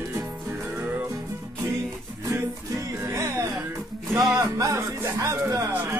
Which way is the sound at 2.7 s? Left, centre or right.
Right.